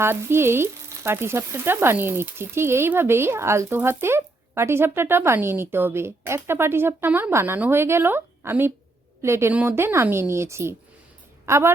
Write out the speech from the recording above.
হাত দিয়েই পাটিসাপটাটা বানিয়ে নিচ্ছি। ঠিক এইভাবেই আলতো হাতে পাটিসাপটাটা বানিয়ে নিতে হবে। একটা পাটিসাপটা আমার বানানো হয়ে গেল, আমি প্লেটের মধ্যে নামিয়ে নিয়েছি। আবার।